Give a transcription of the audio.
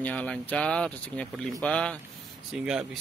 Lancar, rezekinya berlimpah, sehingga bisa.